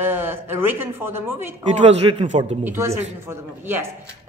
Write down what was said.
Written for the movie? It was written for the movie. It was written for the movie, yes.